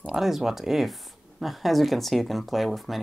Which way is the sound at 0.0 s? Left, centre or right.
Centre.